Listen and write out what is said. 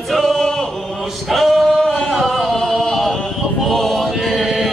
Батюшка.